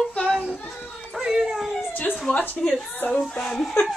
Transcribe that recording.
Fun. Oh, you guys, just watching it's so fun.